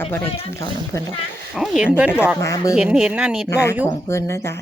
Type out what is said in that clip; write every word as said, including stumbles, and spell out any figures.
ก็บ่ได้กินข้าวนำเพิ่นดอก อ๋อเห็นเพิ่นบอก มาเบิ่ง เห็นเห็นหน้านิด นา เว้าอยู่ ของเพิ่นนะจ๊ะ